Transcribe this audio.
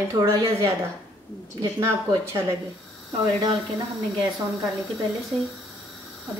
थोड़ा या ज़्यादा, जितना आपको अच्छा लगे। ऑयल डाल के ना हमने गैस ऑन कर ली थी पहले से ही। अब।